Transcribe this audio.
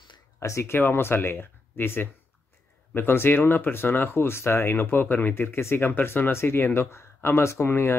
Así que vamos a leer. Dice: me considero una persona justa y no puedo permitir que sigan personas hiriendo a más comunidades.